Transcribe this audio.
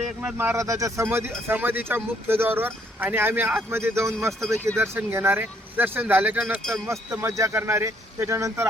एकनाथ महाराजाच्या समाधीच्या मुख्य द्वारावर आणि आम्ही आतमध्ये जाऊन मस्तपैकी दर्शन घेणार आहे. दर्शन झाल्याच्या नंतर मस्त मज्जा करणार आहे. त्याच्यानंतर.